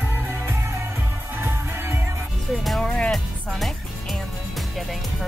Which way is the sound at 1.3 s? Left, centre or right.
Right.